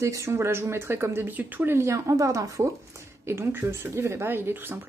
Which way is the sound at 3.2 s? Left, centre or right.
Right.